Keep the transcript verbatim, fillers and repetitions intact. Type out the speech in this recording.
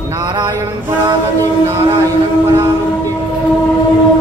नारायणं परागतिं नारायणं परामूर्तिं।